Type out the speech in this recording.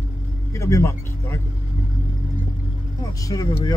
I robię matki, tak? No, trzy ryby.